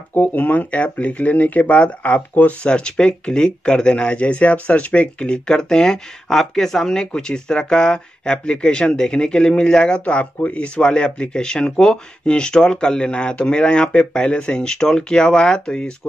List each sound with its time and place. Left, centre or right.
0.1 s speech: left; by 15.9 s centre